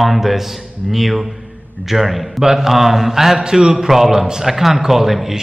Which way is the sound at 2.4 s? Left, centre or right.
Centre.